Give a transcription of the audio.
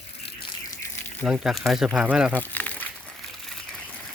หลังจากขายเสื้อผ้ามาแล้วครับ